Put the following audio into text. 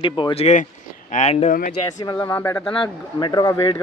पहुंच गए। एंड मैं जैसे ही मतलब वहाँ बैठा था ना मेट्रो का वेट।